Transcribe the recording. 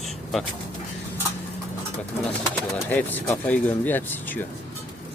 Bak. Bakın nasıl içiyorlar. Hepsi kafayı gömdü, hepsi içiyor.